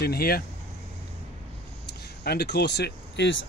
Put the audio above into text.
In here, and of course it is